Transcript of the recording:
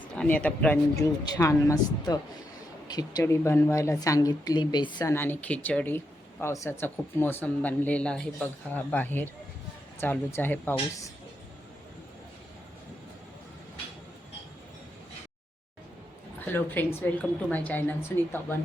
आणि आता प्रांजू छान मस्त खिचडी बनवायला सांगितली, बेसन आणि खिचडी. पावसाचा खूप मोसम बनलेला आहे बघा, बाहेर चालूच आहे पाऊस. Hello friends, welcome to my channel Sunita one.